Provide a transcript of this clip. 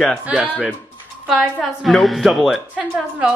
Guess, guess, babe. $5,000. Nope, double it. $10,000.